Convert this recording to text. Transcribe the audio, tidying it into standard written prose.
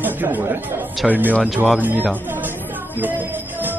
어떻게 먹어야 돼? 절묘한 조합입니다. 이렇게.